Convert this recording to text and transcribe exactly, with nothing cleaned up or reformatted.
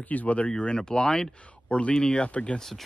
Whether you're in a blind or leaning up against a